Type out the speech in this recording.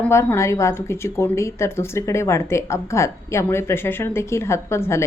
वारंवार होणारी वाहतुकीची कोंडी तर दुसरीकडे वाढते अपघात यामुळे प्रशासन देखील हतबल झालंय.